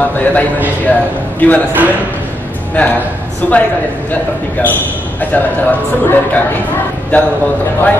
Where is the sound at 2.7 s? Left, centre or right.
Left.